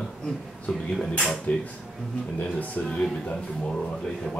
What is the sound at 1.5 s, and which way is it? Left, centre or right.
Speech, left.